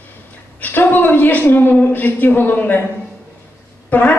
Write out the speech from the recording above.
Що було в їхньому житті головне? Праця.